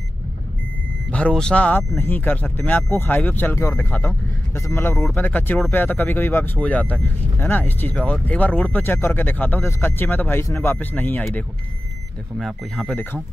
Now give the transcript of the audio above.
भरोसा आप नहीं कर सकते। मैं आपको हाईवे पर चल के और दिखाता हूँ, जैसे मतलब रोड पे, कच्चे रोड पे आया तो कभी कभी वापस हो जाता है, है ना, इस चीज़ पे। और एक बार रोड पर चेक करके दिखाता हूँ, जैसे कच्चे में तो भाई इसने वापस नहीं आई। देखो मैं आपको यहाँ पे दिखाऊँ।